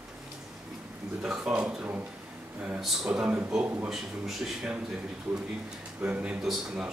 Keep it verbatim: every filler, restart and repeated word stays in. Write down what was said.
By ta chwała, którą składamy Bogu właśnie w mszy świętej, w liturgii, była jak najdoskonalsza.